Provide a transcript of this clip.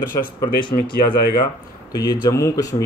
शासित प्रदेश में किया जाएगा? तो ये जम्मू कश्मीर।